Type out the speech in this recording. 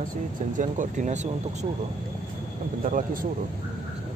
Masih janjian koordinasi untuk Suro. Kan bentar lagi Suro.